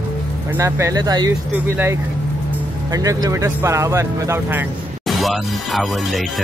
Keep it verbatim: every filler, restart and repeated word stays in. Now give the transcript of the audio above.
वरना पहले तो I used to be like hundred kilometers per hour without hands. One hour later.